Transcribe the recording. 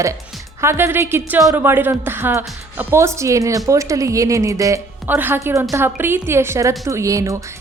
ಹಾಗಾದರೆ ಕಿಚ್ಚ ಅವರು ಮಾಡಿರುವಂತಹ ಪೋಸ್ಟಲ್ಲಿ ಏನೇನಿದೆ, ಅವ್ರು ಹಾಕಿರುವಂತಹ ಪ್ರೀತಿಯ ಷರತ್ತು ಏನು?